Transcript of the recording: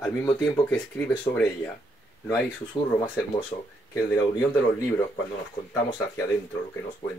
Al mismo tiempo que escribe sobre ella, no hay susurro más hermoso que el de la unión de los libros cuando nos contamos hacia adentro lo que nos cuentan.